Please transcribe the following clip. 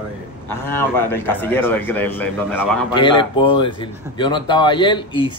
Ah, del casillero, donde la van a poner. ¿Qué les puedo decir? Yo no estaba ayer y